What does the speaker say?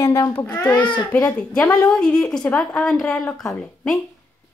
Anda un poquito eso, espérate. Llámalo y dile que se va a enredar los cables. Ven.